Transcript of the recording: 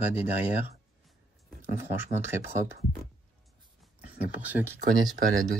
Regardez derrière. Donc franchement très propre. Et pour ceux qui connaissent pas la